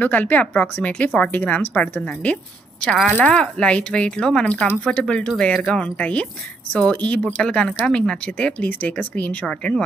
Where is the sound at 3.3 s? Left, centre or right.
Centre.